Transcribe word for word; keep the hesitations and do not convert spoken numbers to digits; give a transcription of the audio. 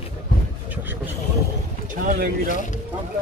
Чашкаш. Чанд мегира?